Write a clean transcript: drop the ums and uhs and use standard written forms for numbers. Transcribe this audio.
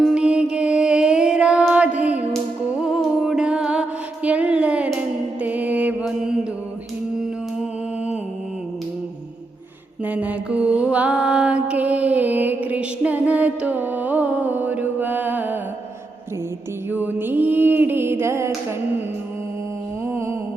ಕಣ್ಣಿಗೆ ರಾಧೆಯು ಕೂಡ ಎಲ್ಲರಂತೆ ಒಂದು ಹೆಣ್ಣು. ನನಗೂ ಆಕೆ ಕೃಷ್ಣನ ತೋರುವ ಪ್ರೀತಿಯು ನೀಡಿದ ಕಣ್ಣು.